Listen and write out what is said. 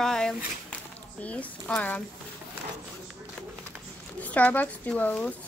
These are Starbucks Duos.